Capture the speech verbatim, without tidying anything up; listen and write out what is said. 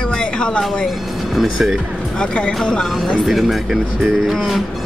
Wait, hold on, wait. Let me see. Okay, hold on. Let's see. Be the mac and the cheese. Mm.